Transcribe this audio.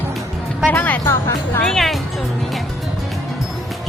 ไปทางไหนต่อคะ นี่ไงตรงนี้ไง